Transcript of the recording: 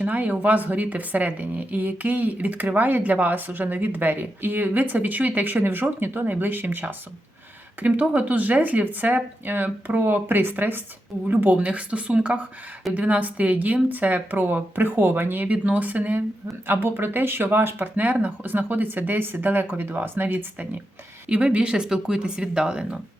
У вас горіти всередині і який відкриває для вас вже нові двері. І ви це відчуєте, якщо не в жовтні, то найближчим часом. Крім того, туз жезлів – це про пристрасть у любовних стосунках. 12-й дім – це про приховані відносини або про те, що ваш партнер знаходиться десь далеко від вас, на відстані, і ви більше спілкуєтесь віддалено.